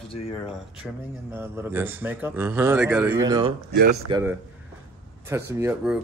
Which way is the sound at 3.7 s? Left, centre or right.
Right.